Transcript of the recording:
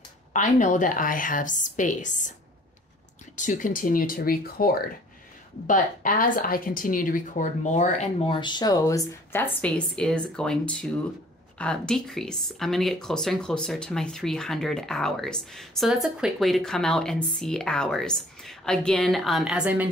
I know that I have space to continue to record. But as I continue to record more and more shows, that space is going to decrease. I'm going to get closer and closer to my 300 hours. So that's a quick way to come out and see hours. Again, as I mentioned,